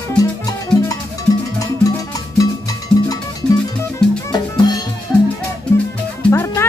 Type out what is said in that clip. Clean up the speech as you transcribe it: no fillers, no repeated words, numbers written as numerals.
Partado.